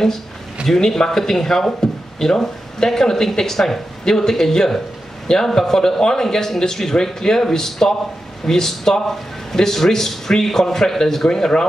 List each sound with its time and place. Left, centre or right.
0.7 s speech: centre